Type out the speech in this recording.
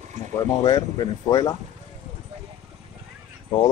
Como podemos ver, Venezuela. Todo.